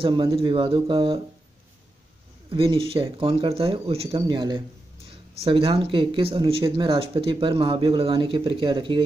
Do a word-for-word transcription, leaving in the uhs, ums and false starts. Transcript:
संबंधित विवादों का विनिश्चय कौन करता है? उच्चतम न्यायालय। संविधान के किस अनुच्छेद में राष्ट्रपति पर महाभियोग लगाने की प्रक्रिया रखी गई?